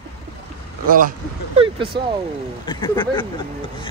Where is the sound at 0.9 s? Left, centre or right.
Right.